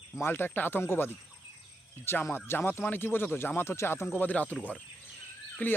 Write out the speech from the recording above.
মালটা একটা আতঙ্কবাদী। জামাত, জামাত মানে কি বোঝো তো? জামাত হচ্ছে আতঙ্কবাদীর আতুর ঘর। ক্লিয়ার?